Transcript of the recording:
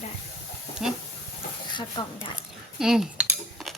ได้ หึ ขากล่องได้ อืม